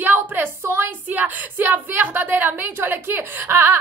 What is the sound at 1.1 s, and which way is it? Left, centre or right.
A woman's voice, right.